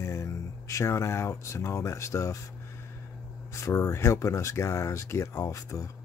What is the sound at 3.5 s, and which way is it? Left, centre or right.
Speech, left.